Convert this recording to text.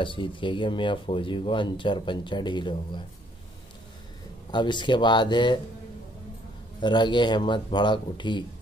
रशीद कहेगी मियाँ फौजी को अंचर पंचर ढीले हो गए। अब इसके बाद है रगे हिम्मत भड़क उठी।